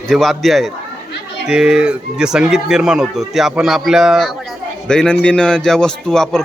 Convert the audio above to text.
जे वाद्य आहेत, ते जे संगीत निर्माण होतं, ते आपण आपल्या दैनंदिन ज्या वस्तू वापरतो.